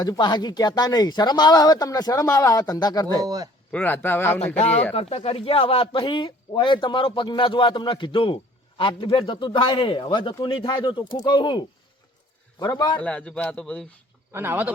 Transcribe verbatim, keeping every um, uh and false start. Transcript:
હજુ પાછા કહેતા નહીં. શરમ આવે હવે તમને, શરમ આવે આ ધંધા કરતે. ઓય. પેલું રાજભા હવે આવું નહીં આ ધંધા કરીએ યાર. કરતા કરી ગયા. હવે આજ પછી ઓય તમારો પગ ના જોવા તમને કીધું. આટલી ફેર જતું થાય હે, હવે જતું નહીં થાય તો ચોખ્ખું કહું હું. બરોબર. એટલે આજુબા આ તો બધું અને આવા તો.